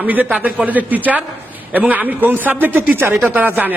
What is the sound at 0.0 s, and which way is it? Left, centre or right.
A man's voice, right.